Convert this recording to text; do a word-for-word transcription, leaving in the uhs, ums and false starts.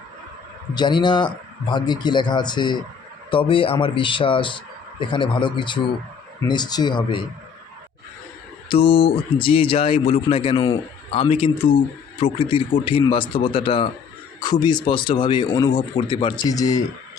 জানি না ভাগ্যে কী লেখা আছে, তবে আমার বিশ্বাস এখানে ভালো কিছু নিশ্চয়ই হবে। তো যে যাই বলুক না কেন, আমি কিন্তু প্রকৃতির কঠিন বাস্তবতাটা খুবই স্পষ্টভাবে অনুভব করতে পারছি যে।